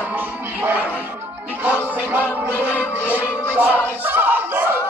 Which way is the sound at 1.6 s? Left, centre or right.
Right.